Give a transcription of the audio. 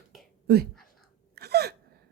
왜?